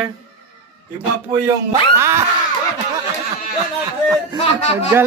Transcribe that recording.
Iba po yung Ang galing.